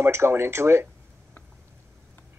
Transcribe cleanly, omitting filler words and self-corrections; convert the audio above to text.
Much going into it.